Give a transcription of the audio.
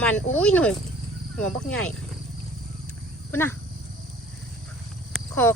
มันอุ้ยหน่อย หัวบักใหญ่ พุ่นน่ะ ขอ